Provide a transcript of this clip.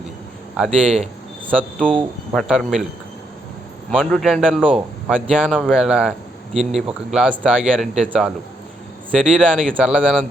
అదే సత్తు butter milk. మండుటెండల్లో మధ్యాహ్నం వేళ దీన్ని ఒక గ్లాస్ తాగారంటే చాలు, శరీరానికి చల్లదనం.